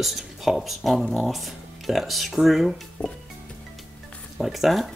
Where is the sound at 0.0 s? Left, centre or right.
Centre.